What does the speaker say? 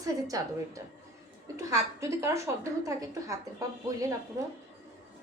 সাইজের চাদর এটা। একটু হাত, যদি কারো সন্দেহ থাকে একটু হাতের মাপ বললেন আপুরা।